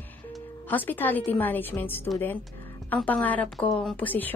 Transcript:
Hospitality Management student. Ang pangarap kong posisyon.